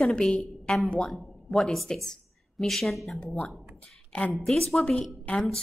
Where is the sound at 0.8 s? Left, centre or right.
Centre.